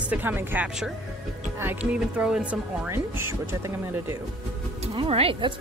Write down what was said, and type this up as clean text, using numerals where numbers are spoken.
To come and capture. I can even throw in some orange, which I think I'm gonna do. All right, that's